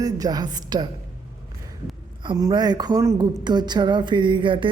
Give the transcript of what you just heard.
জাহাজটা। আমরা এখন গুপ্তছড়া ফেরিঘাটে।